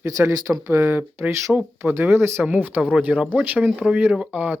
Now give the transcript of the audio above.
Спеціалістом прийшов, подивилися, муфта вроді робоча, він провірив, а